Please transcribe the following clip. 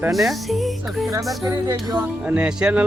અને સબસ્ક્રાઇબર કરી દેજો. અને ચેનલ.